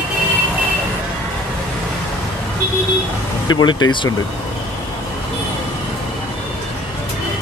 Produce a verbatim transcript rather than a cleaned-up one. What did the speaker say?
അടിപൊളി ടേസ്റ്റ് ഉണ്ട്.